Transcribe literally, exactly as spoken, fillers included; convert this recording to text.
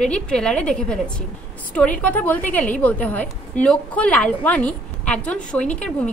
Already ট্রেলারে দেখে ফেলেছি। স্টোরির কথা বলতে গেলেই বলতে হয়, লক্ষ্য লালওয়ানি একজন সৈনিকের ভূমিকা।